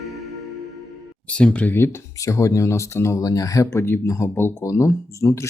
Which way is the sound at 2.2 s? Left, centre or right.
Left.